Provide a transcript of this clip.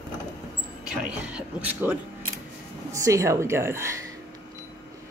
Okay, that looks good. Let's see how we go.